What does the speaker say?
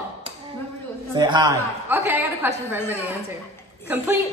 Say hi. Okay, I got a question for everybody to answer. Complete.